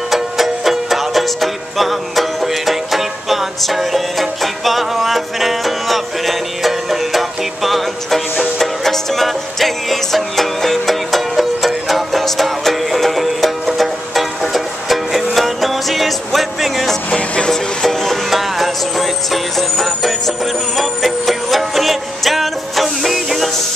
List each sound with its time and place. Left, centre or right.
0.1 s music: centre
17.1 s music: centre
17.8 s music: centre